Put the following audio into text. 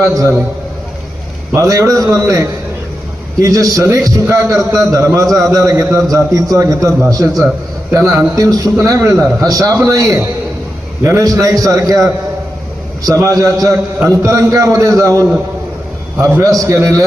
झाले. माझं एवढंच म्हणणं आहे की जे क्षणिक सुखाकरता धर्माचा आधार घेतात, जातीचा घेतात, भाषेचा, त्यांना अंतिम सुख नाही मिळणार. हा शाप नाही आहे. गणेश नाईक सारख्या समाजाच्या अंतरंगामध्ये जाऊन अभ्यास केलेल्या.